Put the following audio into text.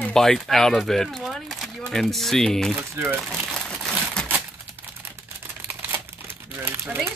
Bite out of it and see. Let's do it. You ready for this?